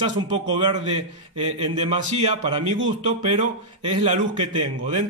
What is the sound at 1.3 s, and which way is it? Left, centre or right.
Speech, centre.